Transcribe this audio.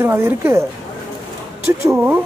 அது இருக்கு. சுச்சு.